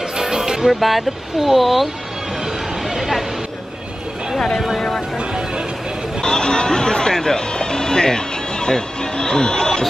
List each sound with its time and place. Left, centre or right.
0.2 s music: centre
0.7 s speech: centre
2.4 s a sound: centre
4.6 s speech: centre
5.1 s vehicle: centre
6.2 s music: centre